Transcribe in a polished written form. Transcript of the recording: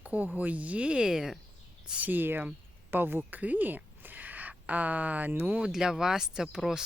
Кого є ці павуки, ну, для вас це просто.